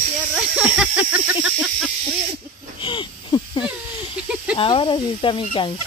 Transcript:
Ahora sí está mi cancha.